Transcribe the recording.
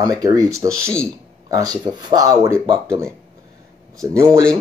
And make it reach to she, and she fi forward it back to me. It's a new link.